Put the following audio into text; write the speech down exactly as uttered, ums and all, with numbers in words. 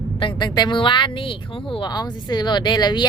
ตั้งตั้งแต่มื้อวานนี่ของหัวอองสิซื้อรถเดละเวีย